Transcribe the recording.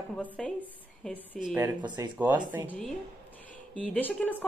Com vocês esse Espero que vocês gostem. Dia. E deixa aqui nos